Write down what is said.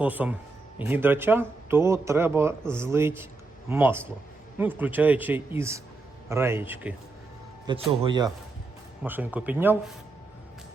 Насосом гідрача, то треба злити масло, ну, включаючи із реєчки. Для цього я машинку підняв.